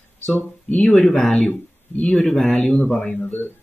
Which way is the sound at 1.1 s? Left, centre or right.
Centre.